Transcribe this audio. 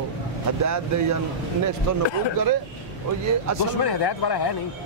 हिदायत दे या नेस्तो नबूद करे। और ये दुश्मन हिदायत वाला है नहीं।